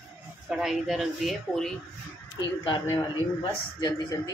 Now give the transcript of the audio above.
कढ़ाई इधर रख दी है, पूरी ही उतारने वाली हूँ बस जल्दी जल्दी।